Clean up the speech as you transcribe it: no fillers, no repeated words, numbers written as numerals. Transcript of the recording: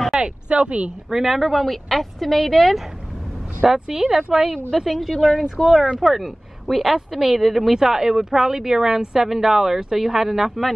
Hey, Sophie, remember when we estimated? That's why the things you learn in school are important. We estimated and we thought it would probably be around $7, so you had enough money.